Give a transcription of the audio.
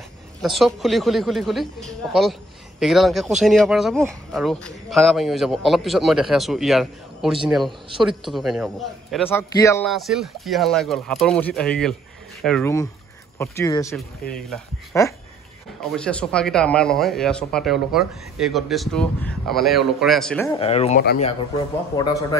এতিয়া চব খুলি খুলি খুলি খুলি অকল এইকেইডাল এনেকৈ কোচাই নিব পৰা যাব আৰু ভাঙা ভাঙি হৈ যাব। অলপ পিছত মই দেখাই আছোঁ ইয়াৰ অৰিজিনেল চৰিত্ৰটো কেনে হ'ব। এতিয়া চাওক কি আলনা আছিল, কি আলনা গ'ল, হাতৰ মুঠিত আহি গ'ল। ৰুম ভৰ্তি হৈ আছিল এইগিলা। হা, অৱশ্যে চোফাকেইটা আমাৰ নহয়, এয়া চোফা তেওঁলোকৰ। এই গডৰেজটো মানে এওঁলোকৰে আছিলে। ৰুমত আমি আগৰ পৰা পোৱা পৰ্দা চৰ্দা।